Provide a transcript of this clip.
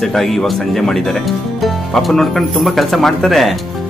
Set ಆಗಿ ಇವಾಗ ಸಂಜೆ ಮಾಡಿದ್ದಾರೆ. ಪಾಪ ನೋಡ್ಕೊಂಡು ತುಂಬ ಕೆಲಸ ಮಾಡ್ತಾರೆ.